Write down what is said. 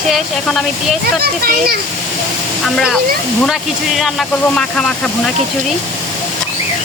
শেষ, এখন আমি পেঁয়াজ কাটতেছি। আমরা ভুনা খিচুড়ি রান্না করব, মাখা মাখা ভুনা খিচুড়ি।